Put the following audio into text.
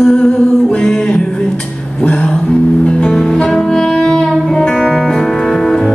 Wear it well.